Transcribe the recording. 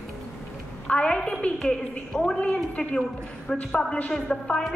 IITPK is the only Institute which publishes the final